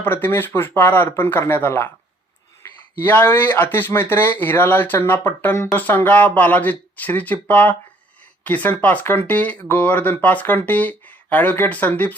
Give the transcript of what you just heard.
प्रतिमेस पुष्पहार अर्पण करण्यात आला. यावेळी अतिश मैत्रे, हिरालाल चन्नापट्टण संघा, बालाजी श्रीचिप्पा, किसन पासकंटी, गोवर्धन पासकंटी, ॲडव्होकेट संदीप.